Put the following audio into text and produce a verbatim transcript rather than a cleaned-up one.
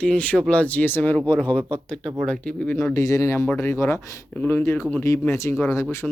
তিনশো plus GSM এর উপরে হবে প্রত্যেকটা প্রোডাক্টই। বিভিন্ন ডিজাইনের এমব্রয়ডারি করা, এগুলো কিন্তু এরকম রিব ম্যাচিং করা থাকবে।